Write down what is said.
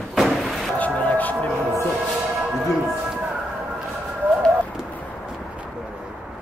Şimdi ben yakışıklıyım değil mi? Gidiyoruz.